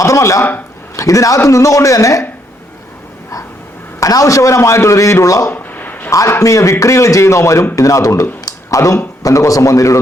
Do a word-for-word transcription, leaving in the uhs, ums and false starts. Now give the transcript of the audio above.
മാത്രമല്ല, ഇതിനകത്ത് നിന്നുകൊണ്ട് തന്നെ അനാവശ്യപരമായിട്ടുള്ള രീതിയിലുള്ള ആത്മീയ വിക്രികൾ ചെയ്യുന്നവന്മാരും ഇതിനകത്തുണ്ട്. അതും പെന്തക്കോസ്ത് സമൂഹം നേരിടുന്ന.